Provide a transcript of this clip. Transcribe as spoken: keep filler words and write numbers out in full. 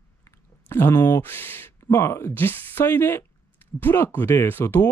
あの、まあ、実際ね、部落で、そう、同